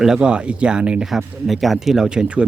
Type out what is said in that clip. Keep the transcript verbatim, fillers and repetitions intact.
แล้วก็อีกอย่างหนึ่งนะครับในการที่เราเชิญชวน